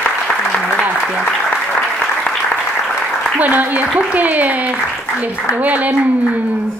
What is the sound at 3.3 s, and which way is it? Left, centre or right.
A woman's voice, right.